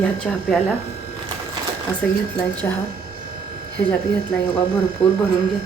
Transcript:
या चहा प्यायला असं घेतलाय चहा, ह्याच्यात घेतलाय बघा, भरपूर भरून घेतला.